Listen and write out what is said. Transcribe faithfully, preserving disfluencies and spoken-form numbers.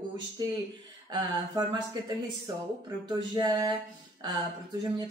Už ty farmářské trhy jsou, protože, protože mě